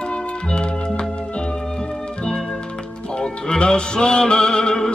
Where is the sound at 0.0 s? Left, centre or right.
Left.